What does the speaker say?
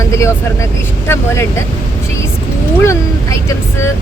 Monthly offer എന്നൊക്കെ ഇഷ്ടം പോലെ ഉണ്ട്. പക്ഷേ ഈ സ്കൂൾ ഐറ്റംസ്